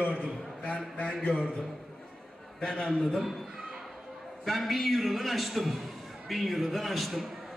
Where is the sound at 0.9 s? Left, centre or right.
Left.